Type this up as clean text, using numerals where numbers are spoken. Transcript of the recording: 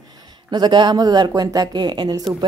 Nos acabamos de dar cuenta que en el súper